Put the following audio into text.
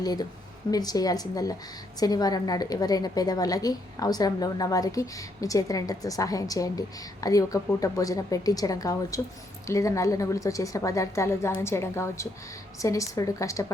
లేదు. మీరు చేయాల్సిందల్లా శనివారం నాడు ఎవరైనా పేదవాళ్ళకి, అవసరంలో ఉన్న వారికి మీ చేతనంత సహాయం చేయండి. అది ఒక పూట భోజనం పెట్టించడం కావచ్చు, లేదా నల్ల నువ్వులతో చేసిన పదార్థాలు దానం చేయడం కావచ్చు. శనీశ్వరుడు.